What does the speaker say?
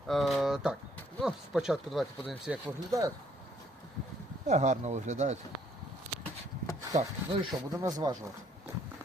Так, ну, спочатку давайте подивимося, як виглядають. Гарно виглядають. Так, ну і що, будемо зважувати.